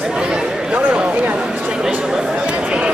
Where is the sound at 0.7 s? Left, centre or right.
Right.